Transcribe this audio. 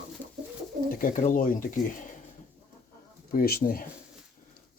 Таке крило, він такий пишний.